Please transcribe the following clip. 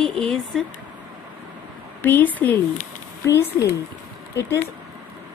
Is peace lily. Peace lily. It is.